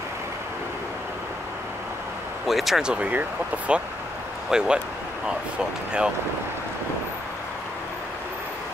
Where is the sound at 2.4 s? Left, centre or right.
Centre.